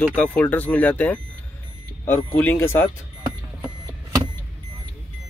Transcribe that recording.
दो cup holders मिल जाते हैं और कूलिंग के साथ।